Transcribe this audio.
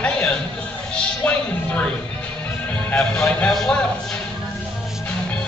And swing through. Half right, half left.